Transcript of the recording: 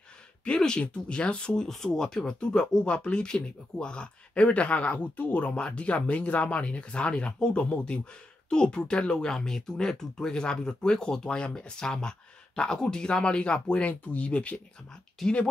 ပြေးလို့ရှိရင် သူအရန်ဆိုးဆိုးဖြစ်ပါသူ့အတွက် over play ဖြစ်နေပြီ။အခုက Erik ten Hag ကအခုသူ့ကိုတော့မှအဓိက main ကစားမအနေနဲ့ကစားနေတာမဟုတ်တော့မဟုတ်သေးဘူး။သူ့ကို protect လုပ်ရမယ်သူနဲ့အတူတွဲကစားပြီးတော့တွဲခေါ်သွားရမယ်အစားမှာဒါအခုဒီကစားမလေးကပွဲတိုင်းသူကြီးပဲဖြစ်နေခါမှာဒီနေ့။